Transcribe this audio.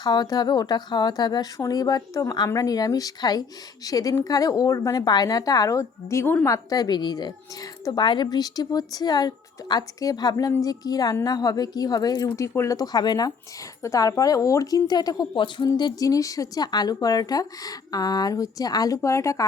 খাওয়াতে হবে, ওটা খাওয়াতে হবে। আর শনিবার তো আমরা নিরামিষ খাই, সেদিনকারে ওর মানে বায়নাটা আরও দ্বিগুণ মাত্রায় বেরিয়ে যায়। তো বাইরে বৃষ্টি পড়ছে, আর আজকে ভাবলাম যে কী রান্না হবে কী হবে, রুটি করলে তো খাবে না। তো তারপরে ওর কিন্তু একটা খুব পছন্দের জিনিস হচ্ছে আলু পরোটা। আর হচ্ছে আলু পরোটা।